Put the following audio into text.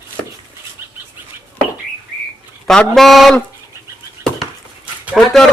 Third ball.